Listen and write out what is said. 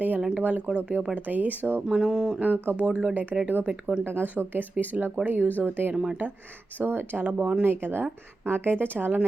అలాంటి వాళ్ళకి కూడా ఉపయోగపడతాయి. సో మనం కబోర్డ్లో డెకరేటివ్గా పెట్టుకుంటాం కదా, షోకేస్ పీసులా కూడా యూజ్ అవుతాయి అనమాట. సో చాలా బాగున్నాయి కదా, నాకైతే చాలా.